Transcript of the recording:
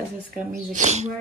Esas camisas.